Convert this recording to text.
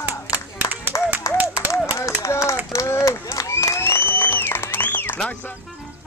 Nice job, Drew. Nice.